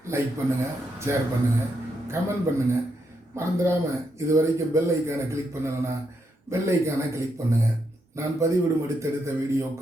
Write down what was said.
Like பண்ணுங்கள், share பண்ணுங்கள், comment பண்ணுங்கள். மறந்துடாமல் இது வரைக்கும் பெல் ஐக்கானை கிளிக் பண்ணலைன்னா பெல் ஐக்கானை கிளிக் பண்ணுங்கள். நான் பதிவிடும் அடுத்தடுத்த வீடியோக்கள்.